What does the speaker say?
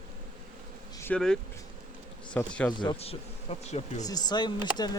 Şişeleyip Satış hazır. satış yapıyoruz. Siz sayın müşteriler.